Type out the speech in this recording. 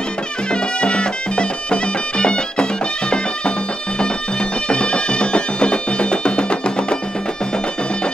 (no speech)